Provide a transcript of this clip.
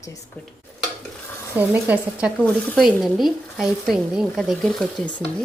చేసుకోండి. సేమియా కేసరి చక్కగా ఉడికిపోయిందండి, అయిపోయింది, ఇంకా దగ్గరికి వచ్చేసింది.